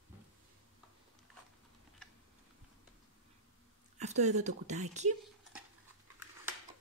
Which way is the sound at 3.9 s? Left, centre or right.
Centre.